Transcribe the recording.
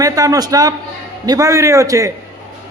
મહેતાનો staff નિભાવી રહ્યો છે.